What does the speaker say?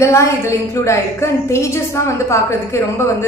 இதெல்லாம் இதில் இன்க்ளூட் ஆயிருக்கு. அண்ட் பேஜஸ்லாம் வந்து பார்க்கறதுக்கு ரொம்ப வந்து